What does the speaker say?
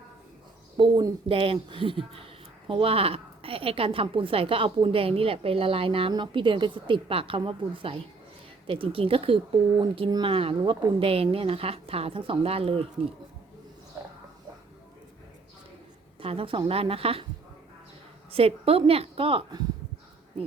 ปูนแดง เพราะว่าไอการทำปูนใสก็เอาปูนแดงนี่แหละไปละลายน้ำเนาะพี่เดือนก็จะติดปากคำว่าปูนใส แต่จริงๆก็คือปูนกินหมากหรือว่าปูนแดงเนี่ยนะคะทาทั้งสองด้านเลยนี่ ทาทั้งสองด้านนะคะ เสร็จปุ๊บเนี่ยก็ นี่